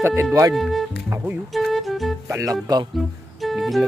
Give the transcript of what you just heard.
At Edward. Ako yun. Talagang gigil na.